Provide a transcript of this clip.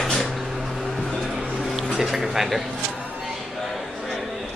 See if I can find her.